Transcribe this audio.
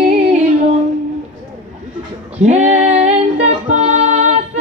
Μήλον. Και ντε.